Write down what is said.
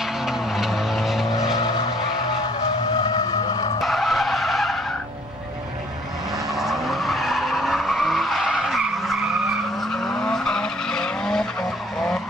(no speech)